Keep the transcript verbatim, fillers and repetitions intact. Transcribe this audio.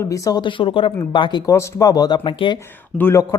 Visa হতে শুরু করে আপনার বাকি কস্ট বাবদ আপনাকে দুই লক্ষ।